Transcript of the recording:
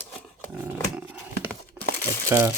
একটা।